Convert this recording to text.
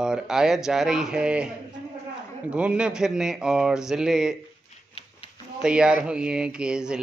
और आयत जा रही है घूमने फिरने और ज़िले तैयार हुई हैं कि।